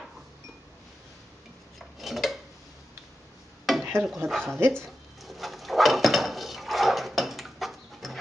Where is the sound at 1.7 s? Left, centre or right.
Centre.